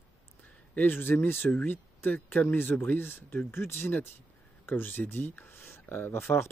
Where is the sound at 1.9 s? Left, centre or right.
Left.